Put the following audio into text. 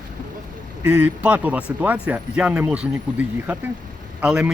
І патова ситуація, я не можу нікуди їхати, але мені.